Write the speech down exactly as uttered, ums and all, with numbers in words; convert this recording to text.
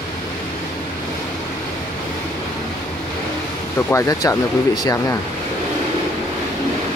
Tôi quay rất chậm cho quý vị xem nha.